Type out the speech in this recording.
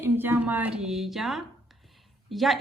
Ім'я Марія. Я.